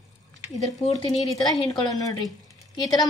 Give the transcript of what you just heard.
ಇದ್ರ ಪೂರ್ತಿ ನೀರು ಈ ಥರ ಹಿಂಡ್ಕೊಳ್ಳೋಣ ನೋಡ್ರಿ. ಈ ಥರ.